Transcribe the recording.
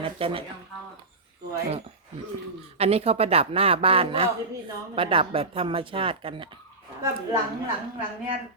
นะจ๊ะเนี่ย สวย อันนี้เขาประดับหน้าบ้านนะ ประดับแบบธรรมชาติกันนะ ก็หลังเนี่ย